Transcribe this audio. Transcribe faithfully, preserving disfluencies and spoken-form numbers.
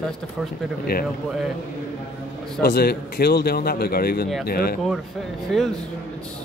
That's the first bit of it Yeah. now, but uh, Was it cool doing that? Like, or even Yeah, it felt good. It fe- it feels it's.